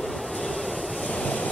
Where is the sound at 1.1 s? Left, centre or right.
Left.